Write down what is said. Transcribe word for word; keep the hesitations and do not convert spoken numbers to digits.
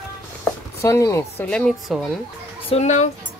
Turning it. So let me turn. So now.